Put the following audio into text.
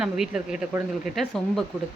நம்ம வீட்டில் இருக்க குழந்தைகள்கிட்ட சொம்பை கொடுத்து.